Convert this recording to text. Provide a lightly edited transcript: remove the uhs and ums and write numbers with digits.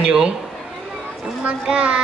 Yung Umaga.